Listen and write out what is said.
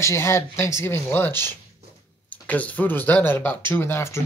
Actually had Thanksgiving lunch because the food was done at about 2 in the afternoon.